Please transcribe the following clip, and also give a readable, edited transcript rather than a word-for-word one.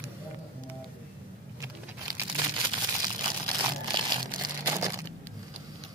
(no speech)